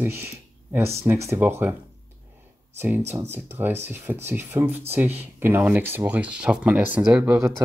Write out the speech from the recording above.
Erst nächste Woche. 10, 20, 30, 40, 50. Genau, nächste Woche schafft man erst den Silberritter.